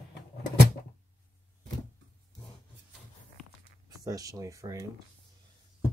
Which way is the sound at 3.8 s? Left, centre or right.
Centre.